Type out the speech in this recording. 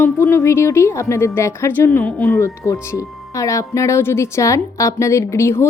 সম্পূর্ণ ভিডিওটি আপনাদের দেখার জন্য অনুরোধ করছি। আর আপনারাও যদি চান আপনাদের গৃহ